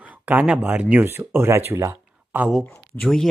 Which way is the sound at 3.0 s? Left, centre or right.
Centre.